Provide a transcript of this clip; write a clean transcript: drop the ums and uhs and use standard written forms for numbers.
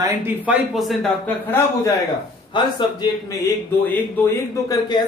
95% आपका खराब हो जाएगा। हर सब्जेक्ट में 1 2 1 2 1 2 करके।